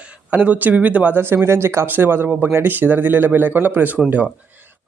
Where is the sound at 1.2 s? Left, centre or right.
Right.